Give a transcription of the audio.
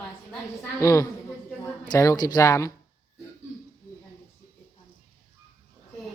163. โอเค